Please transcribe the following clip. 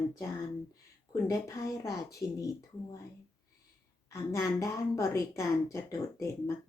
จันทร์ คุณได้ไพ่ราชินีถ้วย งานด้านบริการจะโดดเด่น